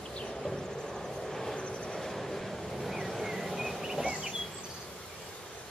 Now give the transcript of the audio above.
(no speech)